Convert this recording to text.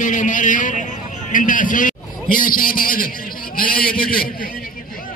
ماريو اندا سو هي شهباز هلائي پٽ.